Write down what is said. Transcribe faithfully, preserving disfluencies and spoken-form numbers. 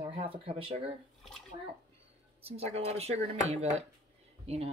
Our half a cup of sugar. Well, seems like a lot of sugar to me, but you know.